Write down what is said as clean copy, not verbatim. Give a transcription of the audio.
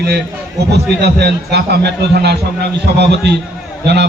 উপস্থিত আছেন ঢাকা মেট্রো থানার সংগ্রামী সভাপতি জনাব।